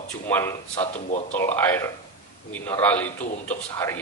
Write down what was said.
Cuman satu botol air mineral itu untuk sehari.